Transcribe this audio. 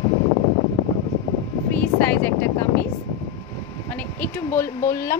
Free size একটা কামিজ, মানে একটু বললাম।